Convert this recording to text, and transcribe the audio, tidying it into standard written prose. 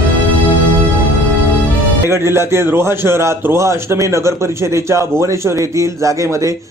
रायगड जिल्ह्यातील रोहा शहरात रोहा अष्टमी नगर परिषदेच्या भुवनेश्वर येथील जागेमध्ये.